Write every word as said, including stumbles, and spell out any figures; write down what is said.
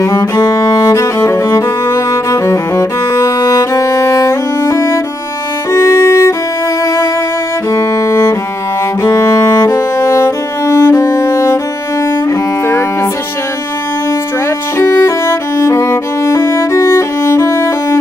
Third position, stretch.